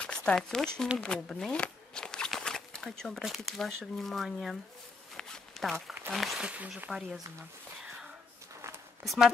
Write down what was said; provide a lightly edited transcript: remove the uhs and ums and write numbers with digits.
Кстати, очень удобный. Хочу обратить ваше внимание. Так, там что-то уже порезано. Посмотрите.